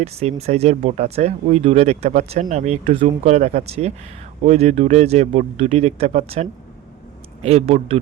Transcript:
Same সাইজের boat আছে। ওই দূরে দেখতে পাচ্ছেন, আমি একটু জুম করে দেখাচ্ছি, ওই যে দূরে যে বোট দুটি দেখতে পাচ্ছেন, এই বোট।